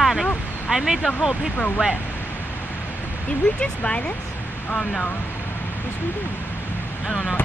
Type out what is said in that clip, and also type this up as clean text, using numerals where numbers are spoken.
Like, I made the whole paper wet. Did we just buy this? Oh no. Yes, we did. I don't know.